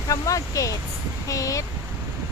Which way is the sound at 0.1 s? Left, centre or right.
Left.